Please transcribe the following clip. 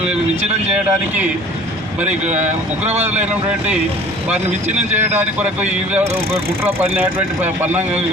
విచ్ఛిన్నం చేయడానికి మరి ఉగ్రవాదులైనటువంటి వారిని విచ్ఛిన్నం చేయడానికి కొరకు ఈ ఒక కుట్ర పన్నేటువంటి పన్నంగా.